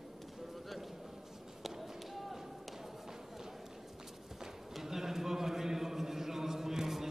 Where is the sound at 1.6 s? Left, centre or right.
Centre.